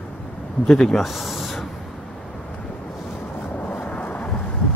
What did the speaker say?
出てきます。